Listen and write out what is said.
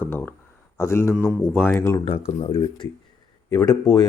അതിൽ നിന്നും ഉപായങ്ങളുണ്ടാക്കുന്ന ഒരു വ്യക്തി. എവിടെ പോയാലും.